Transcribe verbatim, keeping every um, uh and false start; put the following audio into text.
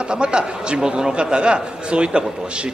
たまた地元の方がそういったことを知っ